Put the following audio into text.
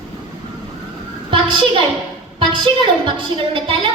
പക്ഷികളും പക്ഷികളുടെ.